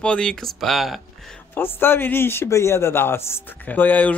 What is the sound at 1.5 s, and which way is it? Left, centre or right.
Speech, left.